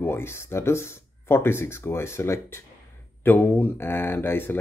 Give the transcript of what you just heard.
Voice, that is 46 Go. I select tone and I select.